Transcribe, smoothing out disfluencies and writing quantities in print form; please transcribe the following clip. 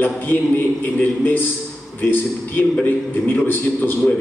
La tiene en el mes de septiembre de 1909.